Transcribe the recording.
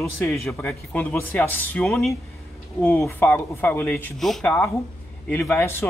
Ou seja, para que quando você acione o farolete do carro, ele vai